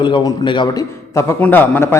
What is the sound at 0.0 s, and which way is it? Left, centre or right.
A man's voice, centre.